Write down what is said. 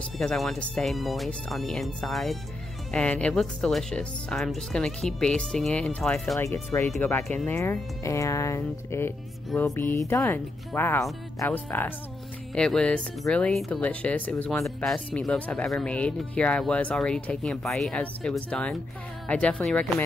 Because I want to stay moist on the inside, and it looks delicious. I'm just gonna keep basting it until I feel like it's ready to go back in there, and it will be done. Wow, that was fast. It was really delicious. It was one of the best meatloafs I've ever made. Here I was already taking a bite as it was done. I definitely recommend.